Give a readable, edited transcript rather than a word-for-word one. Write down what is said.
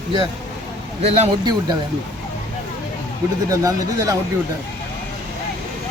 இங்கே இதெல்லாம் ஒட்டி விட்டவன். விட்டுட்டு தந்துட்டு இதெல்லாம் ஒட்டி விட்டார்.